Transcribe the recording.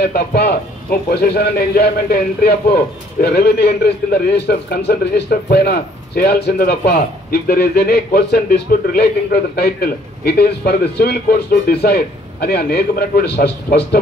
తప్ప నువ్వు possession and enjoyment entry of revenue entries కింద register concern register పైన చేయాల్సిందే తప్ప, if there is any question dispute relating to the title, it is for the civil courts to decide అని అనేకమైనటువంటి స్పష్ట.